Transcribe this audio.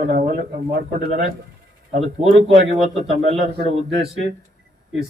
ಮಾಡ್ಕೊಂಡಿದ್ದಾರೆ. ಅದು ಪೂರಕವಾಗಿ ಇವತ್ತು ತಮ್ಮೆಲ್ಲರೂ ಕೂಡ ಉದ್ದೇಶಿಸಿ ಈ.